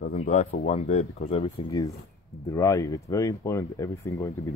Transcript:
Doesn't dry for one day because everything is dry. It's very important everything going to be